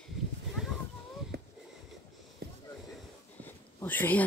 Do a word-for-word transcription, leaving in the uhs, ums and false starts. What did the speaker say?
Bon, je vais y aller.